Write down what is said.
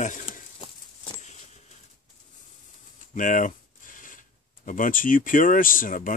Now, a bunch of you purists and a bunch